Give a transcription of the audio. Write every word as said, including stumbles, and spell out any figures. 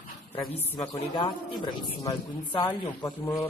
Bravissima con i gatti, bravissima al guinzaglio, un po' timorosa.